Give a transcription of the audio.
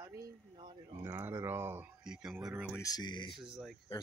Not at all. Not at all. You can literally see. This is like. There's